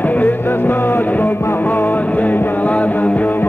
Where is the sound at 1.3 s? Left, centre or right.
Left.